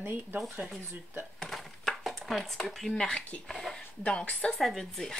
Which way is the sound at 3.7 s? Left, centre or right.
Centre.